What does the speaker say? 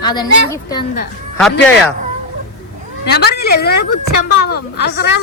അതന്നെ ഗിഫ്റ്റ് എന്താ? ഹാപ്പിയായാ? ഞാൻ പറഞ്ഞില്ലേ, ഇത് പുച്ഛം പാവം അത്ര.